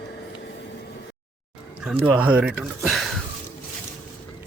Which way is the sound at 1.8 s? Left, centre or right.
Centre.